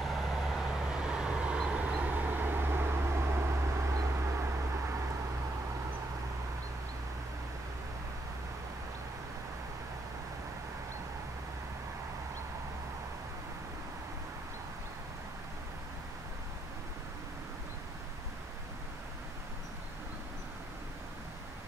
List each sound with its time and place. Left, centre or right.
0.0 s vehicle: centre; by 4.9 s right